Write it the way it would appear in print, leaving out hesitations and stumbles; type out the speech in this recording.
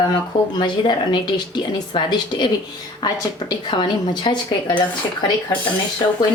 ખૂબ મજેદાર અને ટેસ્ટી અને સ્વાદિષ્ટ એવી આ ચટપટી ખાવાની મજા જ કંઈક અલગ છે. ખરેખર તમને સૌ કોઈ.